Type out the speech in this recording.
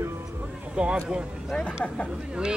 Encore un point. Oui.